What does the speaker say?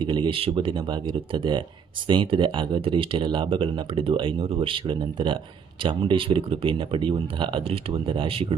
ಶುಭ ದಿನವಾಗಿರುತ್ತದೆ. ಸ್ನೇಹಿತರೆ, ಹಾಗಾದರೆ ಇಷ್ಟೆಲ್ಲ ಲಾಭಗಳನ್ನು ಪಡೆದು 500 ವರ್ಷಗಳ ನಂತರ ಚಾಮುಂಡೇಶ್ವರಿ ಕೃಪೆಯನ್ನು ಪಡೆಯುವಂತಹ ಅದೃಷ್ಟವಂತ ರಾಶಿಗಳು.